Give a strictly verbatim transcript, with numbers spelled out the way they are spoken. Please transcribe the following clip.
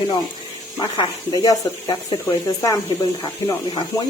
พี่น้องมาค่ะเดี๋ยวยอดสดจักใส่ถ้วยใส่ซ้ำให้เบิ่งค่ะ พี่น้องนี่ค่ะหัว